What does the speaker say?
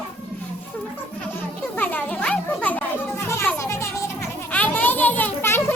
খুব ভালো হবে বল, খুব ভালো হবে, খুব ভালো হবে। একদম, এই যে, প্রাণ।